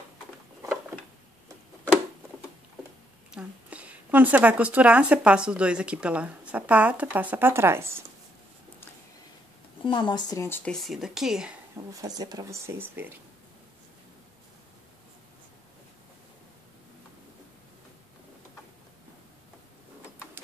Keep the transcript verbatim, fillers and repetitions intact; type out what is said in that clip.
Tá? Quando você vai costurar, você passa os dois aqui pela sapata, passa pra trás. Com uma amostrinha de tecido aqui, eu vou fazer pra vocês verem.